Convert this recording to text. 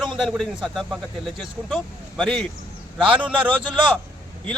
ఉందని కూడా నేను సందర్భంగా తెలియజేసుకుంటూ, మరి రానున్న రోజుల్లో.